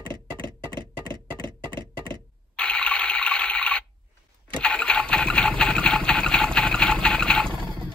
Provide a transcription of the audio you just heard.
(no speech)